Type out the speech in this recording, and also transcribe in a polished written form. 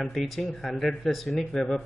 I'm teaching 100 plus unique web.